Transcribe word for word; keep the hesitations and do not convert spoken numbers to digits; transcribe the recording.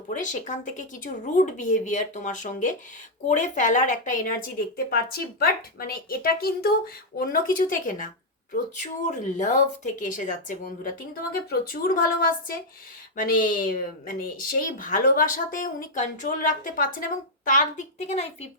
উপরে, সেখান থেকে কিছু রুড বিহেভিয়ার তোমার সঙ্গে করে ফেলার একটা এনার্জি দেখতে পাচ্ছি। বাট মানে এটা কিন্তু অন্য কিছু থেকে না, প্রচুর লাভ থেকে এসে যাচ্ছে বন্ধুরা। তিনি তোমাকে প্রচুর ভালোবাসছে, মানে মানে সেই ভালোবাসাতে উনি কন্ট্রোল রাখতে পারছেন এবং তার দিক থেকে না।